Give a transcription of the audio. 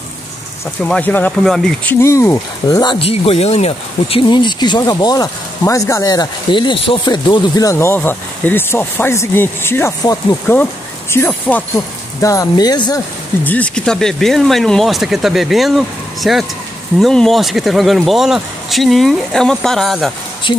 Essa filmagem vai lá pro meu amigo Tininho, lá de Goiânia. O Tininho diz que joga bola, mas galera, ele é sofredor do Vila Nova. Ele só faz o seguinte, tira foto no campo, tira foto da mesa e diz que tá bebendo, mas não mostra que tá bebendo, certo? Não mostra que tá jogando bola. Tininho é uma parada.